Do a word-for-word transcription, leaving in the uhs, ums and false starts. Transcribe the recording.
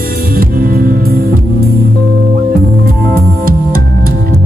(no speech)